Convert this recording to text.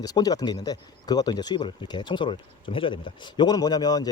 이제 스폰지 같은 게 있는데 그것도 이제 수입을 이렇게 청소를 좀 해줘야 됩니다. 요거는 뭐냐면 이제.